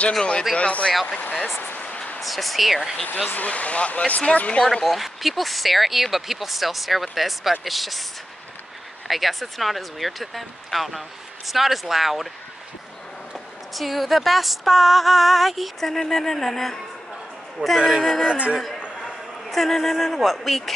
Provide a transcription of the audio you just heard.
General, it Holding it all the way out like this. It's just here. It does look a lot less. It's more portable. People stare at you, but people still stare with this, but it's just, I guess it's not as weird to them. I don't know. It's not as loud. To the Best Buy. Da-na-na-na-na-na. We're betting that that's it. Da-na-na-na-na. What we